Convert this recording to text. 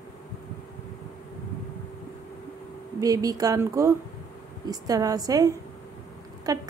Baby corn को इस तरह से कट।